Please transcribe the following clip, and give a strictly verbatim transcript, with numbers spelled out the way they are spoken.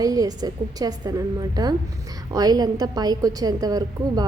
చేస్తాను, కుక్ చేస్తాను అనమాట. ఆయిల్ అంతా పైకి వచ్చేంత వరకు బాగా.